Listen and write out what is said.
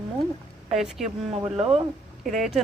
Ice cube మూవీలో ఇదైతే.